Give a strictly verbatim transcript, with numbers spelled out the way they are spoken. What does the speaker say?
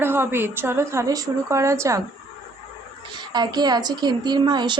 হবে। চলো তাহলে শুরু করা যাক। একে আছে ক্ষেন্তির মা এসব।